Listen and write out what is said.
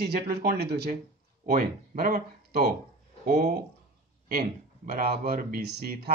જેટલું જ કોણ લીધું છે? ON, બરાબર. તો ON બરાબર BC થાય.